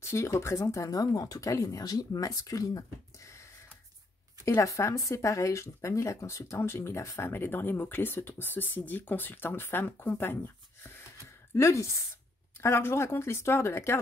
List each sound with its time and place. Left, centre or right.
0.0 s speech: left
4.5 s speech: left
11.5 s a woman's voice: left